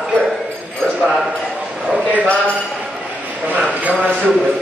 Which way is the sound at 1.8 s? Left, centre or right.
Right.